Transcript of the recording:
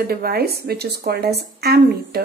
A device which is called as ammeter.